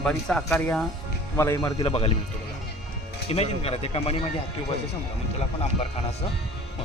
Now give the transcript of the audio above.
अंबारीचा आकार या तुम्हाला इमारतीला बघायला मिळतो बघा. इमॅजिन करा, त्या कमानीमध्ये हत्ती उभा आहे समजा, मग त्याला आपण अंबारखाना असं.